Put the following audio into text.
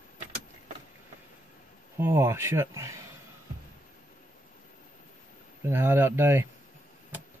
Oh shit. Been a hard out day.